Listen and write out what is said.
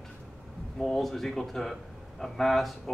Moles is equal to a mass